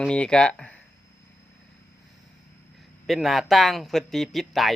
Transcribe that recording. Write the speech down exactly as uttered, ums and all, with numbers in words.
นี่ก็ เป็นหน้าต่างเพิ่นตีปิดตาย